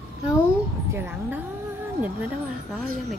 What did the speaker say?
Đâu? Trời lặn đó, nhìn lên đó qua. Đó, này.